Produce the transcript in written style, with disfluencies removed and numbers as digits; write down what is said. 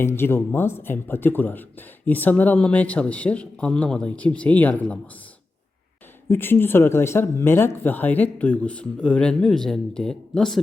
Bencil olmaz, empati kurar. İnsanları anlamaya çalışır, anlamadan kimseyi yargılamaz. Üçüncü soru arkadaşlar, merak ve hayret duygusunun öğrenme üzerinde nasıl